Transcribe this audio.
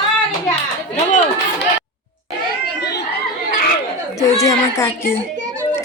তো এই যে আমার কাকি।